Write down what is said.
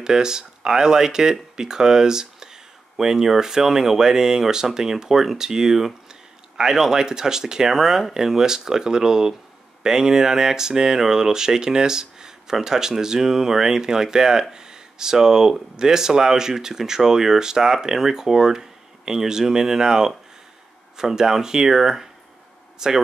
This. I like it because when you're filming a wedding or something important to you, I don't like to touch the camera and risk like a little banging it on accident or a little shakiness from touching the zoom or anything like that. So this allows you to control your stop and record and your zoom in and out from down here. It's like a